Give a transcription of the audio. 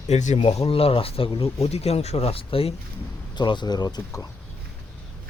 এর যে মহল্লার রাস্তাগুলো, অধিকাংশ রাস্তাই চলাচলের অযোগ্য।